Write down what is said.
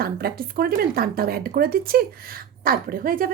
তান প্র্যাকটিস করে নেবেন, তানটাও অ্যাড করে দিচ্ছি, তারপরে হয়ে যাবে।